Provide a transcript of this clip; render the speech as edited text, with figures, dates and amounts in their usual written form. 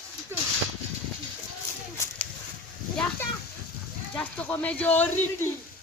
Ya, जास्त को majority.